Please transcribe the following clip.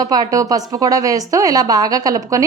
పాటు పసుపు కూడా వేస్తూ ఇలా బాగా కలుపుకొని.